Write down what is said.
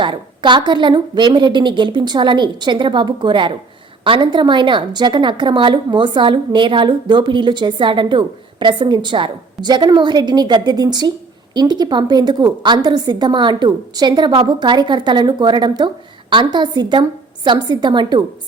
కాకర్లను వేమిరెడ్డిని గెలిపించాలని చంద్రబాబు కోరారు. అనంతరం ఆయన జగన్ అక్రమాలు, మోసాలు, నేరాలు, దోపిడీలు చేశాడంటూ ప్రసంగించారు. జగన్మోహన్రెడ్డిని గద్దెదించి ఇంటికి పంపేందుకు అందరూ సిద్ధమా అంటూ చంద్రబాబు కార్యకర్తలను కోరడంతో అంతా సిద్ధం, సంసిద్ధమంటూ.